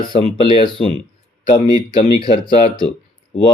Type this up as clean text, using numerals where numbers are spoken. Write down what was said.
संपले असून कमीत कमी खर्चात व.